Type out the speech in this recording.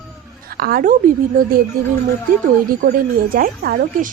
আরও বিভিন্ন দেবদেবীর মূর্তি তৈরি করে নিয়ে যায় তারকেশ্বর।